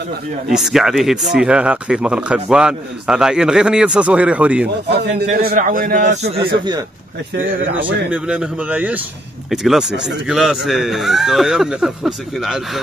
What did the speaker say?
Yesgeɛɛed-it-id ssiha, ha qa-t aytmatneɣ qa ggwan. Hada inɣi-ten yiḍes a Zuhir iḥuriyen. Sufyan. Bnadem xmi ɣa yecc. Itglasi. Itglasi. Twa yamni xemsa kin ɛarfa.